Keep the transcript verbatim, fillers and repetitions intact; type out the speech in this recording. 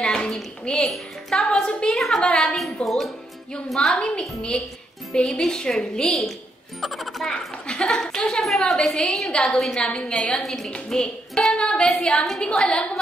Namin ni Mikmik. Tapos, yung pinakamaraming vote, yung Mommy Mikmik, Baby Shirley. So, syempre mga besi, yun yung gagawin namin ngayon ni Mikmik. Kaya mga besi, um, hindi ko alam kung